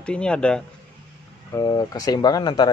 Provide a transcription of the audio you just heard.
Ini ada keseimbangan antara